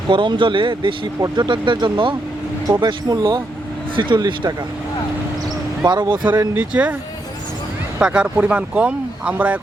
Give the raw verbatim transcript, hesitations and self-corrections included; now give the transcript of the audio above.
করমজলে দেশি পর্যটকদের জন্য প্রবেশ মূল্য ছেচল্লিশ টাকা। বারো বছরের নিচে টাকার পরিমাণ কম। আমরা।